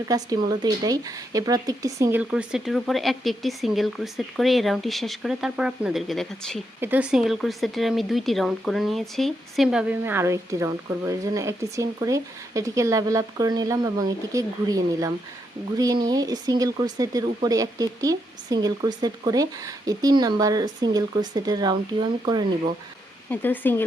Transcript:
কাজটি মূলত এটাই, এই প্রত্যেকটি সিঙ্গেল ক্রোশেটের উপরে একটি একটি সিঙ্গেল ক্রোশেট করে এই রাউন্ডটি শেষ করে তারপর আপনাদেরকে দেখাচ্ছি। এতো সিঙ্গেল ক্রোশেটের আমি দুইটি রাউন্ড করে নিয়েছি। সেমভাবে আমি আরও একটি রাউন্ড করবো। এর জন্য একটি চেন করে এটিকে লেভেল আপ করে নিলাম এবং এটিকে ঘুরিয়ে নিলাম। ঘুরিয়ে নিয়ে এই সিঙ্গেল ক্রোশেটের উপরে একটি একটি সিঙ্গেল ক্রোশেট করে এই 3 নাম্বার সিঙ্গেল ক্রোশেটের রাউন্ডটিও আমি করে নিব। এতো সিঙ্গেল।